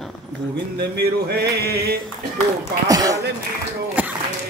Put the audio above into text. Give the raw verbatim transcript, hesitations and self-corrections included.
गोविंद मेरो है, गोपाल मेरो है।